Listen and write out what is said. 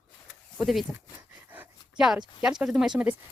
Подивіться. Ярочка. Ярочка вже думає, що ми десь.